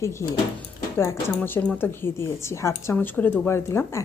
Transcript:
ঘি। তো 1 চামচের মতো ঘি দিয়েছি, হাফ চামচ করে দুবার দিলাম, 1।